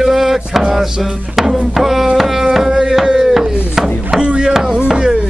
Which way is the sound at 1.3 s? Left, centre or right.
Centre.